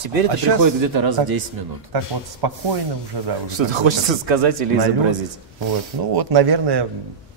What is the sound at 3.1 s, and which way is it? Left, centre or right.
Speech, right.